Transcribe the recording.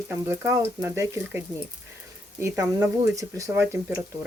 Там блекаут на декілька днів. І там на вулиці плюсова температура.